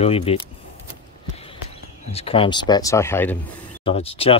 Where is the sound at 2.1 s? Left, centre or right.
Centre.